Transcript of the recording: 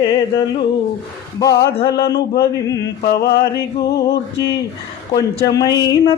పేదలు బాధలనుభవింపవారి గూర్చి కొంచెమైన.